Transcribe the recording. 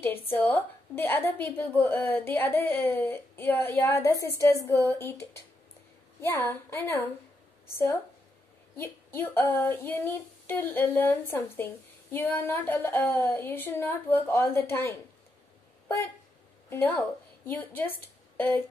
It. So the other people go, your other sisters go eat it. Yeah, I know. So you need to learn something. You are not, you should not work all the time. But no, you just